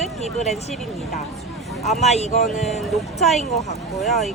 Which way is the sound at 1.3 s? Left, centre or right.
Centre.